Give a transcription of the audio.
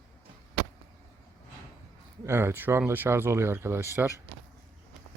Evet, şu anda şarj oluyor arkadaşlar.